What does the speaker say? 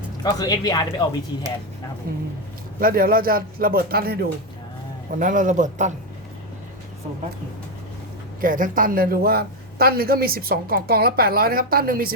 ก็คือ SVR จะไปออก BT แทนนะครับผม แล้วเดี๋ยวเราจะระเบิดตั้นให้ดู วันนั้นเราระเบิดตั้น โซบัส แกะทั้งตั้นเนี่ยดูว่าตั้นหนึ่งก็มี 12 กล่องกล่องละ 800 นะครับ ตั้นหนึ่งมี